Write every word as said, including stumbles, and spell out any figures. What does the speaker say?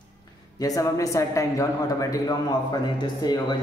जैसे हम अपने set time zone automatically हम ऑफ कर देंगे तो इससे ये होगा।